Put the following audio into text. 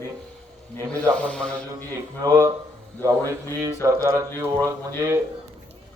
नेहमीच आपण म्हणायचो की एकमेव जावळीतली सहकारातली ओळख म्हणजे.